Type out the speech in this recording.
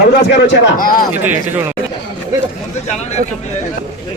ప్రభుదాస్ గారు వచ్చారా?